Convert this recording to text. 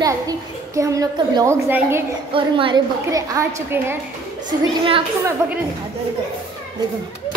कि हम लोग का ब्लॉग्स आएंगे और हमारे बकरे आ चुके हैं। सुबह की मैं आपको बकरे दिखाता हूँ, देखो।